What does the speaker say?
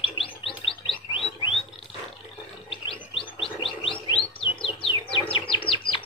(no speech)